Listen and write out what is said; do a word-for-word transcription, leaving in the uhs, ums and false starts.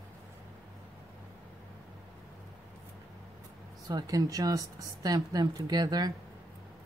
So I can just stamp them together.